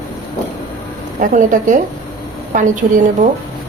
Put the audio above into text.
এখন এটাকে পানি ছড়িয়ে নেব।